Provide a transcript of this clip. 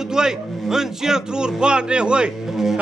2 în centru urban Nehoi.